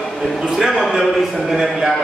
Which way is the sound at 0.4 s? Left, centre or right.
Centre.